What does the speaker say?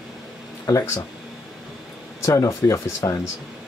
Alexa, turn off the office fans.